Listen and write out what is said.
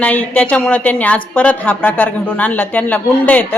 नाही, त्याच्यामुळे त्यांनी आज परत हा प्रकार घडून आणला. त्यांना गुंड येतं.